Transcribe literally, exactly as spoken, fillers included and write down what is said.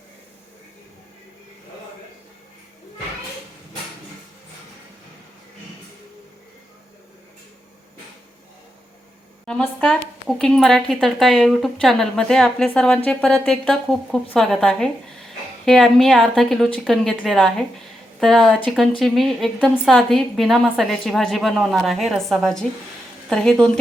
नमस्कार, कुकिंग मराठी तडका या यूट्यूब चॅनलमध्ये आपले सर्वांचे परत एकदा खूप खूप स्वागत आहे. हे मी अर्धा किलो चिकन घेतलेलं आहे. तर चिकनची मी एकदम साधी बिना मसाल्याची भाजी बनवणार आहे, रस्सा भाजी. तर हे दोन.